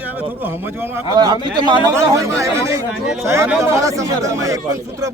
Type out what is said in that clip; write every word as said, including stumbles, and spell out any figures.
હવે થોડું સમજવાનું. હવે આટલી તો માનવતા હોય. સાહેબ, તમારા સમર્થનમાં એક પણ સૂત્ર.